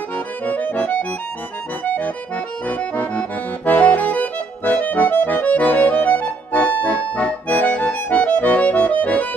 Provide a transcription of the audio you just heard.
(no speech)